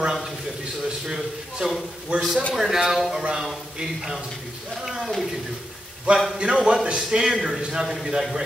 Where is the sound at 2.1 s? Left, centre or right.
Right.